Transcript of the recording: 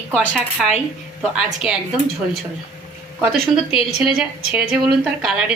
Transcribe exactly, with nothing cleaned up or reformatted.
কষা খাই, তো আজকে একদম ঝোল ঝোল। কত সুন্দর তেল ছেড়ে যা ছেড়েছে বলুন, তার কালার।